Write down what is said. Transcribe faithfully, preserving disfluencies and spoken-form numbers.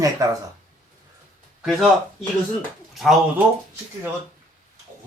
따라서. 그래서 이것은 좌우도 실질적으로.